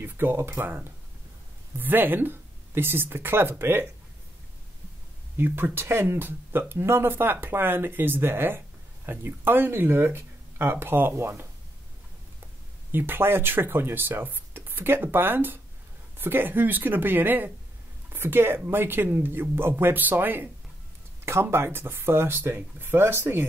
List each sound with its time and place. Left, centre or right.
0.0 s speech: right
5.4 s speech: right
12.9 s speech: right